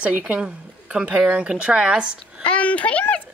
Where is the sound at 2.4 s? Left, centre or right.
Left.